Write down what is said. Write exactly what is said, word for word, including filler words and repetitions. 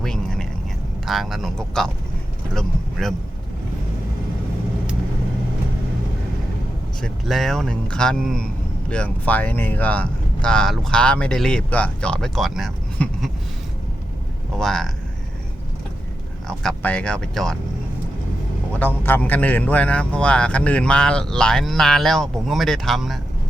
วิ่งเนี่ยอย่างเงี้ยทางถนนเก่าๆเริ่มเริ่ม เสร็จแล้วหนึ่งคัน เรื่องไฟนี่ก็ ถ้าลูกค้าไม่ได้รีบก็จอดไว้ก่อนนะครับ เพราะว่า เอากลับไปก็เอาไปจอด ผมก็ต้องทำคันอื่นด้วยนะ เพราะว่าคันอื่นมาหลายนานแล้ว ผมก็ไม่ได้ทำนะ